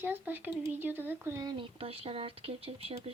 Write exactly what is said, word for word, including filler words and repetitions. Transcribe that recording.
Başka bir videoda da kuzenim ilk başlar, artık yapacak bir şey yok.